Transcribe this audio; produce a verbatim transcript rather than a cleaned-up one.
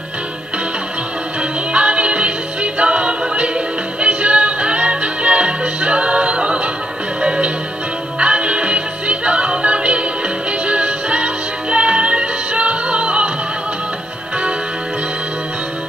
À minuit, je suis dans mon lit et je rêve de quelque chose. À minuit, je suis dans mon lit et je cherche quelque chose.